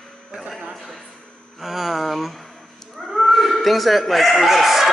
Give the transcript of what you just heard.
What's obnoxious? Things that like we gotta.